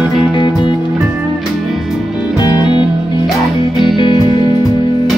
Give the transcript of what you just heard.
(no speech)